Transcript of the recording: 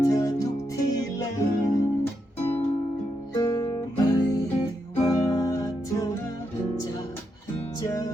เธอทุกที่เลย ไม่ ว่าเธอจะ เจอ